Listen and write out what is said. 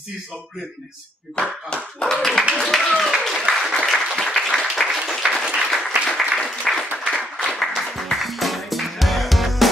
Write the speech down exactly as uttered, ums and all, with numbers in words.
Disease of greatness. You got power.